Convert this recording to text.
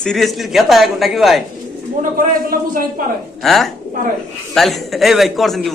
Seriously খেতা এখন নাকি ভাই? মনে করে এগুলা মুজাহিদ পারে। হ্যাঁ। পারে। তাহলে এই ভাই করছেন কি?